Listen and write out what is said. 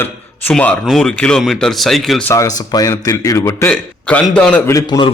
சுமார் 100 kilometre cycle சாகச பயணத்தில் ஈடுபட்டு கண்தான விழிப்புணர்வு.